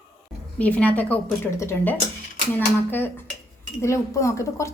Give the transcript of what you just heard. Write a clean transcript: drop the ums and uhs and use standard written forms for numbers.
ബീഫിനകത്തൊക്കെ ഉപ്പിട്ട് കൊടുത്തിട്ടുണ്ട്. ഇനി നമുക്ക് ഇതിൽ ഉപ്പ് നോക്കിയപ്പോൾ കുറച്ച്.